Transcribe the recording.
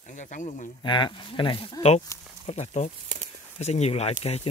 Ăn rau sống luôn mà. À, cái này tốt, rất là tốt. Nó sẽ nhiều loại cây.